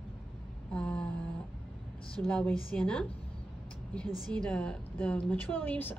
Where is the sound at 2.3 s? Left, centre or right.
Centre.